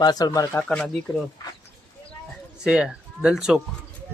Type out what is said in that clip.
પાછળ મારા કાકાના દીકરો છે દલસુખ.